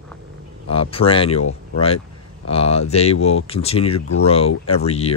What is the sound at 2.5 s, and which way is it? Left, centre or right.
Speech, centre.